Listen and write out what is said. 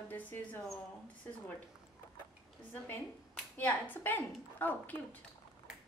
This is what? This is a pen? Yeah, it's a pen. Oh, cute.